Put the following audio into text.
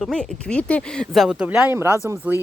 Ми квіти заготовляємо разом з